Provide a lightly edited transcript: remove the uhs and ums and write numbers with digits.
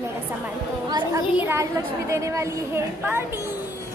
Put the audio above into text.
का सामान तो। और अभी राजलक्ष्मी देने वाली है पार्टी।